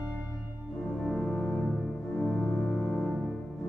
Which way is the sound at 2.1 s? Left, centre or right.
Centre.